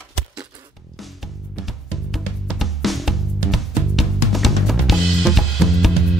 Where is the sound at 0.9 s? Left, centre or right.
Centre.